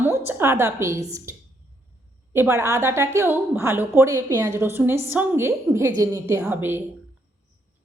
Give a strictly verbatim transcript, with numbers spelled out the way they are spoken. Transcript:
চামচ আদা পেস্ট। এবার আদাটাকেও ভালো করে পেঁয়াজ রসুনের সঙ্গে ভেজে নিতে হবে।